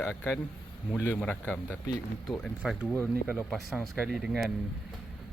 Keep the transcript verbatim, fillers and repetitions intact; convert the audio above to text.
Akan mula merakam. Tapi untuk N lima Dual ni, kalau pasang sekali dengan